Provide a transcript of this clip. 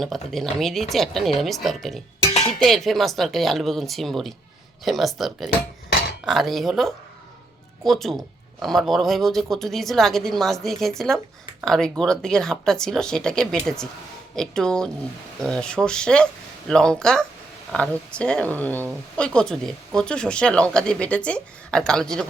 পাতা দিয়ে নামিয়ে দিয়েছি একটা নিরামিষ তরকারি, শীতের ফেমাস তরকারি, আলু বেগুন সিমবড়ি ফেমাস তরকারি। আর এই হলো কচু, আমার বড় ভাই বউ যে কচু দিয়েছিল আগের দিন মাছ দিয়ে খেয়েছিলাম, আর ওই গোড়ার দিকের হাফটা ছিল সেটাকে বেটেছি, একটু সর্ষে লঙ্কা আর হচ্ছে ওই কচু দিয়ে, কচু সর্ষে আর লঙ্কা দিয়ে বেটেছি, আর কালো জিরে।